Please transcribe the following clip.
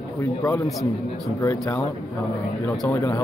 We brought in some great talent. It's only going to help.